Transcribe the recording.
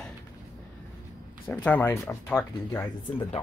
So every time I'm talking to you guys, it's in the dark.